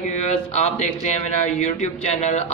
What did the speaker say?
Viewers, आप देख रहे हैं मेरा यूट्यूब चैनल।